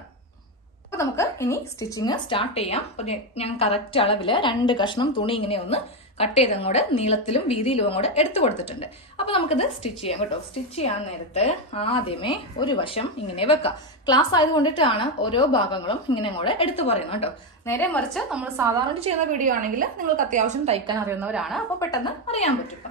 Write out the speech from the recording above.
അപ്പൊ നമുക്ക് ഇനി സ്റ്റിച്ചിങ് സ്റ്റാർട്ട് ചെയ്യാം. അപ്പൊ ഞാൻ കറക്റ്റ് അളവിൽ 2 കഷ്ണം തുണി ഇങ്ങനെ ഒന്ന് കട്ട് ചെയ്ത് അങ്ങോട്ട് നീളത്തിലും വീതിയിലും അങ്ങോട്ട് എടുത്തു കൊടുത്തിട്ടുണ്ട്. അപ്പൊ നമുക്കിത് സ്റ്റിച്ച് ചെയ്യാം കേട്ടോ. സ്റ്റിച്ച് ചെയ്യാൻ നേരത്ത് ആദ്യമേ ഒരു വശം ഇങ്ങനെ വെക്കാം. ക്ലാസ് ആയതുകൊണ്ടിട്ടാണ് ഓരോ ഭാഗങ്ങളും ഇങ്ങനെ അങ്ങോട്ട് എടുത്തു പറയുന്നത് കേട്ടോ. നേരെ മറിച്ച് നമ്മൾ സാധാരണ ചെയ്യുന്ന വീഡിയോ ആണെങ്കിൽ നിങ്ങൾക്ക് അത്യാവശ്യം തയ്ക്കാൻ അറിയുന്നവരാണ്, അപ്പൊ പെട്ടെന്ന് അറിയാൻ പറ്റും.